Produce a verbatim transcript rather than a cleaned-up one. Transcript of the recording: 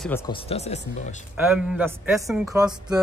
Was kostet das Essen bei euch? Ähm, das Essen kostet